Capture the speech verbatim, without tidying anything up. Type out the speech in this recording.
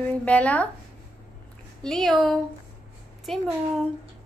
Bella, Leo, Timmu.